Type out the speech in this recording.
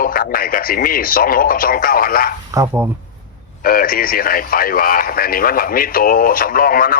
กันไหนก็สิมี26กับ29หั่นละ ครับผม เออ ที่สิให้ไปว่าแต่นี่มันแบบมีตัวสำรองมานำ